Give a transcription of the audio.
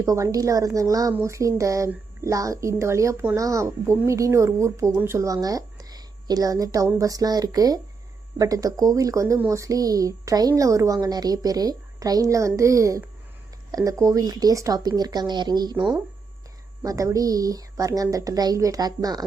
இப்போ வண்டியில் வர்றதுங்களாம் மோஸ்ட்லி இந்த வழியாக போனால் பொம்மிடின்னு ஒரு ஊர் போகும்னு சொல்லுவாங்க. இதில் வந்து டவுன் பஸ்லாம் இருக்குது. பட் இந்த கோவிலுக்கு வந்து மோஸ்ட்லி ட்ரெயினில் வருவாங்க நிறைய பேர். ட்ரெயினில் வந்து அந்த கோவில்கிட்டேயே ஸ்டாப்பிங் இருக்காங்க, இறங்கிக்கணும். மற்றபடி பாருங்கள், அந்த ரயில்வே ட்ராக் தான்.